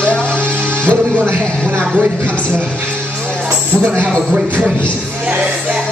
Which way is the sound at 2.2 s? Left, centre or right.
Left.